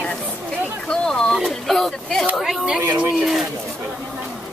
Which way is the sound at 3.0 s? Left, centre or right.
Centre.